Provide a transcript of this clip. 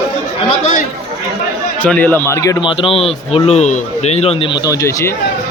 చూడండి, ఇలా మార్కెట్ మాత్రం ఫుల్ రేంజ్లో ఉంది మొత్తం వచ్చేసి.